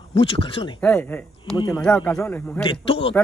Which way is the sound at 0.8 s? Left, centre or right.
Centre.